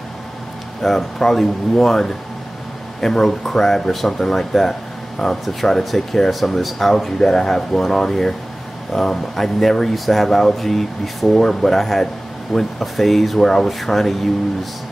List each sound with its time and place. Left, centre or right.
0.8 s speech: centre